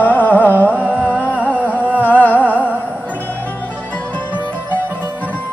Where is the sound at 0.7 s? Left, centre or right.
Right.